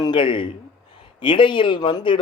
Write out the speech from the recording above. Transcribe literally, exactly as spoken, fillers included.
இடையில் வந்திடும்.